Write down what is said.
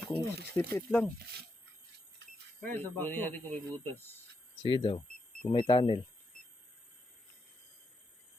Kung 60 feet lang. Kaya sa bako. Kunin natin kung may butas. Sige daw. Kung may tunnel.